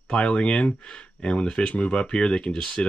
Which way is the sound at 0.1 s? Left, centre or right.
Left.